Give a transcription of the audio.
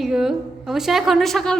গো। অবশ্য এখনো সকাল।